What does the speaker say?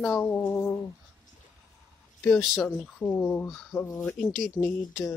Now, person who indeed need